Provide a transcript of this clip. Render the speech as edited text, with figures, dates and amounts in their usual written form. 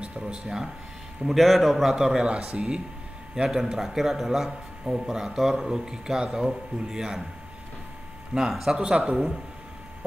Seterusnya. Kemudian ada operator relasi ya, dan terakhir adalah operator logika atau boolean. Nah, satu-satu.